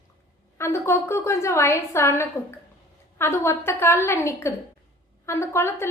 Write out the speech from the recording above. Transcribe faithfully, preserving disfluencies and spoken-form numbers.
அந்த கொக்கு கொஞ்சம் வயசான கொக்கு. அது ஒத்த காலில் நிற்குது. அந்த குளத்துல.